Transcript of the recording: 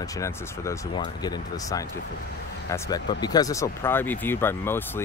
chinensis for those who want to get into the scientific aspect. But because this will probably be viewed by mostly